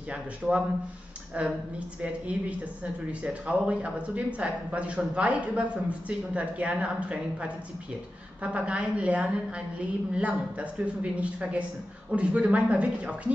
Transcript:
Jahren gestorben. Nichts währt ewig, das ist natürlich sehr traurig, aber zu dem Zeitpunkt war sie schon weit über 50 und hat gerne am Training partizipiert. Papageien lernen ein Leben lang, das dürfen wir nicht vergessen. Und ich würde manchmal wirklich auf Knie